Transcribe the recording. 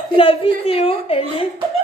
La vidéo, elle est...